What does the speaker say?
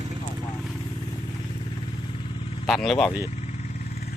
ไม่ออกว่ะ ตันหรือเปล่าพี่?